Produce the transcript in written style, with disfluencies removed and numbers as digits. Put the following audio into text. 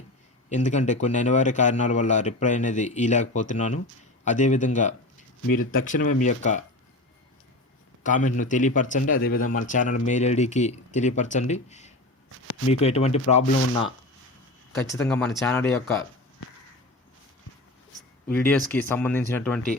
ఎందుకంటే కొన్ని అనివార్య కారణాల వల్ల రిప్లై అనేది ఇవ్వలేకపోతున్నాను. అదేవిధంగా మీరు తక్షణమే మీ యొక్క కామెంట్ను తెలియపరచండి. అదేవిధంగా మన ఛానల్ మెయిల్ ఐడికి తెలియపరచండి. మీకు ఎటువంటి ప్రాబ్లం ఉన్నా ఖచ్చితంగా మన ఛానల్ యొక్క వీడియోస్కి సంబంధించినటువంటి.